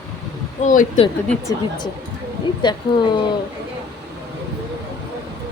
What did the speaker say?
ওই তো, ওই তো দিচ্ছে দিচ্ছে, এই দেখো।